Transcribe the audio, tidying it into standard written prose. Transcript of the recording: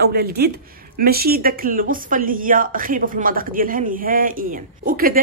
اولا لذيذ، ماشي داك الوصفة اللي هي خايبة في المذاق ديالها نهائيا. وكذلك.